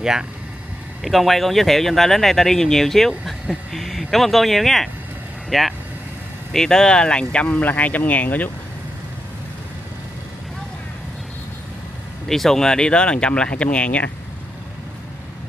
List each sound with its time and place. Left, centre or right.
0.0 s speech: centre
12.3 s speech: centre